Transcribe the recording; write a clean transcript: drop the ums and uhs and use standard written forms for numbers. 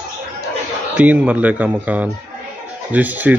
3 मरले का मकान, रजिस्ट्री।